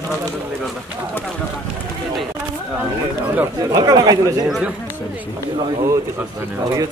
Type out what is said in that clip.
हल्का लगाइदिनुहोस् है।